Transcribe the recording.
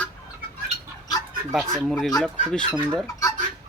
বাচ্চা মুরগিগুলো খুবই সুন্দর।